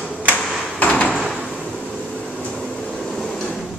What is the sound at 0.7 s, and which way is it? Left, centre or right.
Door, left.